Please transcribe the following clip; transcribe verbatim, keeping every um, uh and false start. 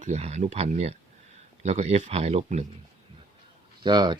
คือหาอนุพันธ์เนี่ย แล้วก็ f pi ลบหนึ่ง ก็